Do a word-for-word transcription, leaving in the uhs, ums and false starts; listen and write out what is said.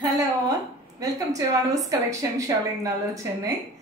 Hello all, welcome to Anu's Collection, Sholinganallur, Chennai.